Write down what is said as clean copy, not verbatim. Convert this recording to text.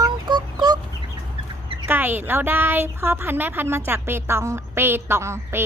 กุ๊กกุ๊ก ไก่เราได้พ่อพันธุ์แม่พันธุ์มาจากเปตองเปตองเป